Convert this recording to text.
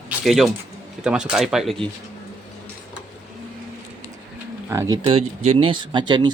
Okey, jom kita masuk ke air pipe lagi. Kita jenis macam ni.